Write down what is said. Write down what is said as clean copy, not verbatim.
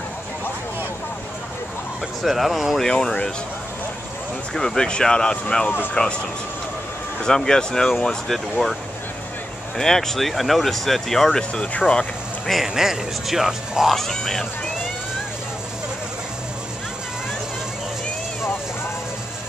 Like I said, I don't know where the owner is. Let's give a big shout out to Malibu Customz, because I'm guessing they're the ones that did the work. And actually, I noticed that the artist of the truck, man, that is just awesome, man.